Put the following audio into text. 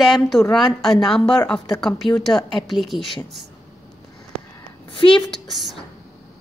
Them to run a number of the computer applications. Fifth.